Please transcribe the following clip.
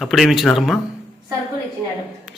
అప్పుడు ఏమి ఇచ్చినారమ్మా? సరుకులు ఇచ్చినాడు.